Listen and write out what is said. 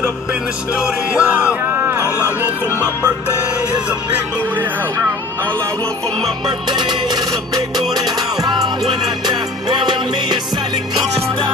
Up in the studio. All I want for my birthday is a big booty hoe. All I want for my birthday is a big booty hoe. When I die, bury me inside the Gucci style.